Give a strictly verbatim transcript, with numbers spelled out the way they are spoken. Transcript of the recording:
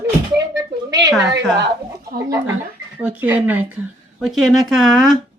เจ๊มาถึงนี่เลยเหรอ ขอเงินหน่อยนะ โอเคหน่อยค่ะ โอเคนะคะ